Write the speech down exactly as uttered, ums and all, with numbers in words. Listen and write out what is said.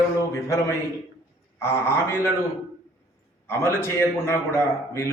విఫలమై ఆ హామీలను అమలు చేయకుండా కూడా వీళ్ళు.